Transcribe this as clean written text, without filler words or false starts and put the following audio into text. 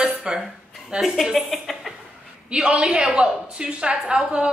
Whisper. That's just. You only had what, 2 shots of alcohol?